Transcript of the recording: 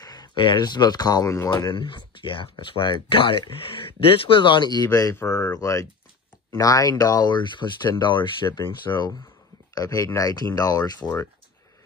But yeah, this is the most common one, and yeah, that's why I got it. This was on eBay for like $9 plus $10 shipping, so I paid $19 for it.